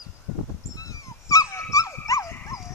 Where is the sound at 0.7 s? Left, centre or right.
Left.